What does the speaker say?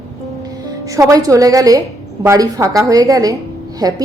সবাই চলে গেলে, বাড়ি ফাঁকা হয়ে গেলে হ্যাপি।